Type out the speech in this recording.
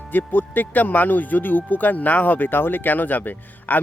যে প্রত্যেকটা মানুষ যদি উপকার না হবে তাহলে কেন যাবে?